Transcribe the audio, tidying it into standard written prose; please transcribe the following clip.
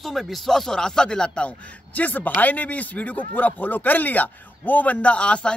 मैं विश्वास और आशा दिलाता हूं, जिस भाई ने भी इस वीडियो को पूरा फॉलो कर लिया वो बंदा आसानी।